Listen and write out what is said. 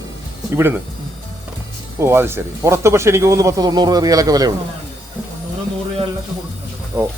ഇവിടുന്ന്. ഓ, അത് ശരി. പുറത്ത് പക്ഷേ എനിക്ക് തോന്നുന്നു 10-90 റിയാലൊക്കെ വിലയുണ്ട്. 90 100 റിയാലിനൊക്കെ കൊടുക്കുന്നുണ്ട്. ഓ.